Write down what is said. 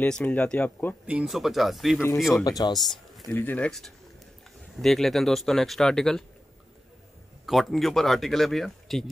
Less मिल जाती है आपको। 350, 350 ओनली। 350। ये लीजिए नेक्स्ट। देख लेते हैं दोस्तों next article. Cotton के ऊपर आर्टिकल है भैया। ठीक।